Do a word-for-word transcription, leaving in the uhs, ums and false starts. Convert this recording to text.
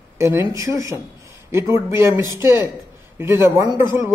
An institution. It would be a mistake. It is a wonderful.